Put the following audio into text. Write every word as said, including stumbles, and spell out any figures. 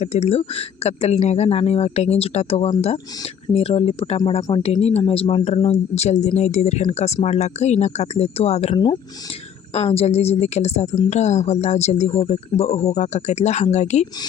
ಕತ್ತಿದ್ಲು ಕತ್ತಲಿನ್ಯಾಗ. ನಾನು ಇವಾಗ ತೆಂಗಿನ ಚುಟ್ಟ ತೊಗೊಂಡು ನೀರಲ್ಲಿ ಪುಟ ಮಾಡಕ್ಕೆ ಹೊಂಟೀನಿ. ನಮ್ಮ ಯಜಮಾನ್ರು ಜಲ್ದಿನೇ ಎದ್ದಿದ್ರು ಹೆಣ್ಕಸ್ ಮಾಡ್ಲಾಕ. ಇನ್ನು ಕತ್ಲಿತ್ತು, ಆದ್ರೂ ಜಲ್ದಿ ಜಲ್ದಿ ಕೆಲಸ ಆತಂದ್ರೆ ಹೊಲ್ದಾಗ ಜಲ್ದಿ ಹೋಗ್ಬೇಕು, ಬ ಹೋಗಾಕಾಕೈತ್ಲ. ಹಾಗಾಗಿ.